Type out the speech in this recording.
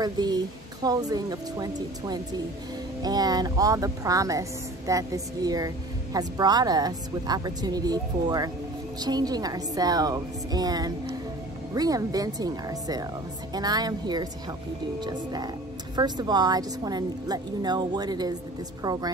The closing of 2020 and all the promise that this year has brought us with opportunity for changing ourselves and reinventing ourselves. And I am here to help you do just that. First of all, I just want to let you know what it is that this program